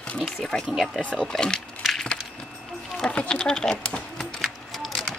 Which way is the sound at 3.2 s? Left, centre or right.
Centre.